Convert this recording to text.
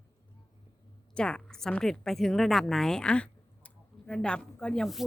จะสำเร็จไปถึงระดับไหนอะ ระดับก็ยังพูด